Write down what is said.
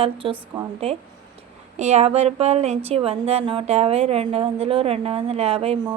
చూసుకుంటే 50 రూపాయల నుంచి 100, 150, 200, 250,